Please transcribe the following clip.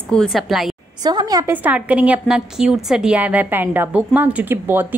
School supply. सो हम यहाँ पे स्टार्ट करेंगे अपना क्यूट सा DIY panda bookmark, जो कि बहुत ही